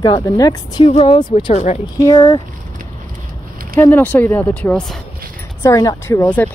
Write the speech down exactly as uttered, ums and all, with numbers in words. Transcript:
Got the next two rows, which are right here. And then I'll show you the other two rows. Sorry, not two rows. I